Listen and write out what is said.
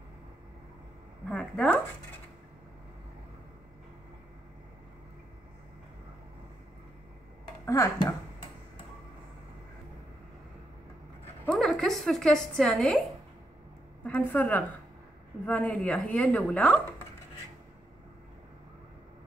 هكذا. هكذا. ونعكس في الكاس الثاني، راح نفرغ الفانيليا هي الأولى.